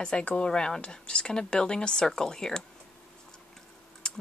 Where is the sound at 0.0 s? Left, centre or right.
Left.